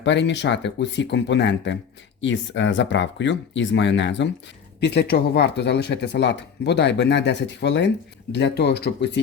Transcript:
Перемішати усі компоненти із заправкою, із майонезом. Після чого варто залишити салат бодай би на 10 хвилин, для того, щоб усі